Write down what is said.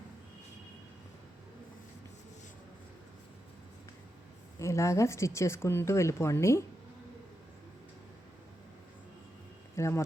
ఇలాగా స్టిచ్ చేసుకుంటూ వెళ్ళిపోండి. ఇలా.